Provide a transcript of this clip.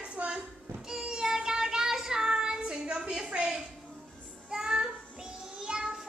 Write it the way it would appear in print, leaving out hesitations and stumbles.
Next one. Sing Don't Be Afraid. Don't be afraid.